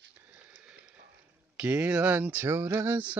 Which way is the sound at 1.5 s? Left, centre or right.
Right.